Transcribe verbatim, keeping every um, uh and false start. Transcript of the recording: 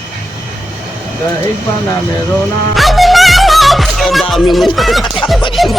Daig pa na meron na. Ang dami mo.